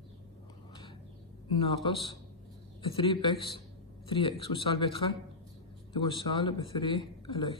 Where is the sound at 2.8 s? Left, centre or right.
Centre.